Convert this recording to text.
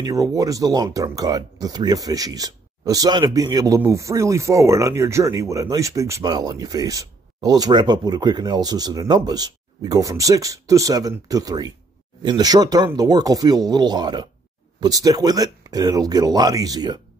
And your reward is the long-term card, the Three of Fishies. A sign of being able to move freely forward on your journey with a nice big smile on your face. Now let's wrap up with a quick analysis of the numbers. We go from 6 to 7 to 3. In the short term, the work will feel a little harder. But stick with it, and it'll get a lot easier.